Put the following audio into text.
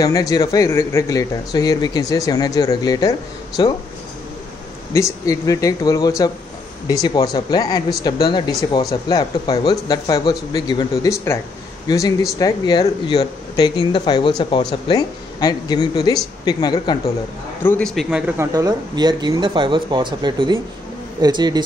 7805 regulator. So here we can say 780 regulator. So this it will take 12 volts of DC power supply and we step down the DC power supply up to 5 volts. That 5 volts will be given to this track. Using this track, you are taking the 5 volts of power supply and giving to this PIC microcontroller. Through this PIC microcontroller, we are giving the 5 volts power supply to the LCD.